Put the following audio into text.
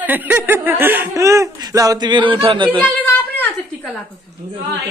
ल अब तिमीहरू उठ न त। टिका लगाएको छ।